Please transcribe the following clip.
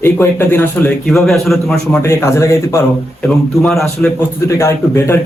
এই কয়েকটা দিন আসলে কিভাবে আসলে তোমার সময়টাকে কাজে লাগাইতে পারো এবং তোমার আসলে প্রস্তুতিটাকে আরেকটু বেটার।